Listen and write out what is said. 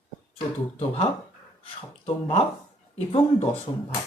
চতুর্থ ভাব, সপ্তম ভাব এবং দশম ভাব।